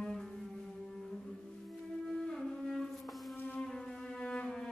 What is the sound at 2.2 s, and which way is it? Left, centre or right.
Music, centre.